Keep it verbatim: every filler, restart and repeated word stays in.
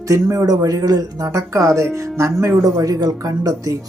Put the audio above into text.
തിന്മയുടെ വഴികളിൽ നടക്കാതെ നന്മയുടെ വഴികൾ കണ്ടെത്തി.